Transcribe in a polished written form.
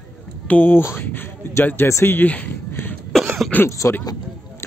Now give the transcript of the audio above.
तो जैसे ही ये सॉरी।